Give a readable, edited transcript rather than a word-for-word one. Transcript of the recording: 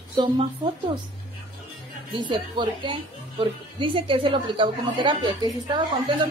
Toma fotos. Dice, ¿por qué? Porque dice que él se lo aplicaba como terapia, que si estaba contento.